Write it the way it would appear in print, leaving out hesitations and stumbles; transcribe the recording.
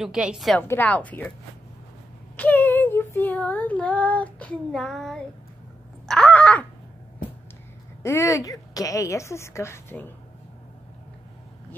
Your gay self, get out of here. Can you feel the love tonight? Ah! Ew, you're gay. That's disgusting.